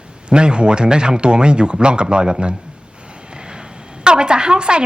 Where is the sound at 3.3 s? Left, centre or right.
Right.